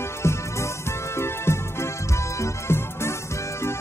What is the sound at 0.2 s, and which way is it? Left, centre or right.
Music, left.